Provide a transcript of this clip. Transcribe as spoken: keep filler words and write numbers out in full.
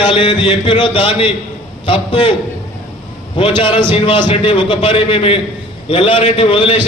అనేది చెప్పిరో దాన్ని తప్పు. పోచారం శ్రీనివాసరెడ్డి ఒక పరి మేము ఎల్లారెడ్డి వదిలేసి.